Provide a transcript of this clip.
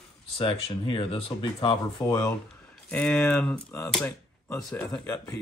section here. This will be copper foiled, and I think, let's see, I think that piece.